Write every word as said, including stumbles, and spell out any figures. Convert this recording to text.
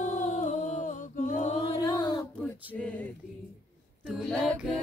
गोरा पुछदी तू लग।